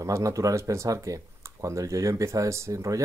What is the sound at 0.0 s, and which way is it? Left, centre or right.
Speech, right.